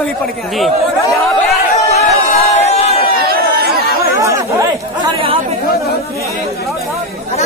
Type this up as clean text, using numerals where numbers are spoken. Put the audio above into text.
जी।